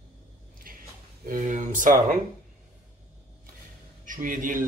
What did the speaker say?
مصارن، شوية ديال.